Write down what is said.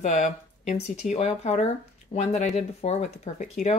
The MCT oil powder one that I did before with the Perfect Keto.